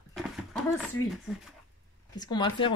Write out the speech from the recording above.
Ensuite, qu'est-ce qu'on va faire?